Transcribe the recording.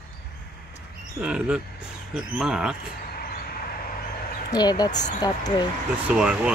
So that mark. Yeah, that's that way. That's the way it was.